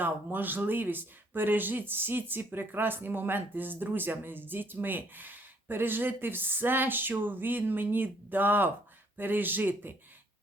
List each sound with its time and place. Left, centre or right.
0.0 s speech: right